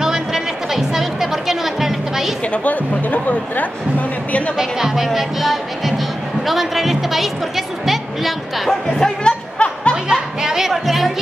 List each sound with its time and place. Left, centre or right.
0.0 s music: centre
2.5 s speech: left
4.6 s a woman's voice: centre
9.2 s music: left
10.4 s music: centre